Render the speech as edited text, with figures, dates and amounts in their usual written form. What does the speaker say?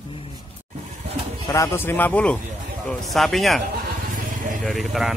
150 untuk sapinya. Ini dari keterangan.